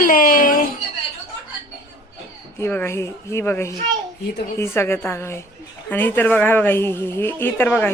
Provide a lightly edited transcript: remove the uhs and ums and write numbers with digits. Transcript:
ही बघा, ही ही बघा, ही ही सगळ्यात आगाऊ आहे. आणि ही तर बघा, हे बघा, ही ही ही ही तर बघा.